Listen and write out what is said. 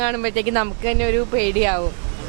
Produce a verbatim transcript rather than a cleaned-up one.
കാണുമ്പോഴത്തേക്ക് നമുക്ക് തന്നെ ഒരു പേടിയാവും.